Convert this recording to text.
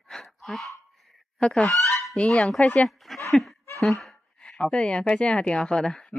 喝口营养快线。这营养快线还挺好喝的。